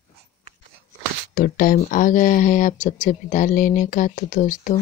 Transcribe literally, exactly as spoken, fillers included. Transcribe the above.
तो टाइम आ गया है आप सबसे विदा लेने का। तो दोस्तों।